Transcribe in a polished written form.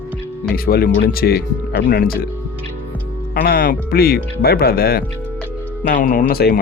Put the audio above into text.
நீ சோலி முடிஞ்சு அப்படின்னு நினச்சிது. ஆனால் புலி, பயப்படாத, நான் உன்னை ஒன்றும் செய்ய.